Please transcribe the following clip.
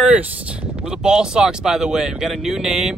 First, we're the BallSox, by the way. We got a new name.